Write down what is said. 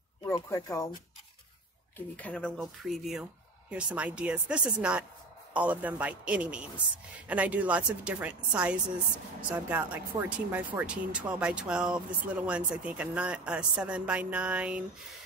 Real quick, I'll give you kind of a little preview. Here's some ideas. This is not all of them by any means. And I do lots of different sizes. So I've got like 14 by 14, 12 by 12. This little one's, I think, a 7 by 9.